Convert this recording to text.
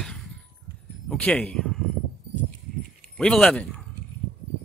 Okay. Wave 11.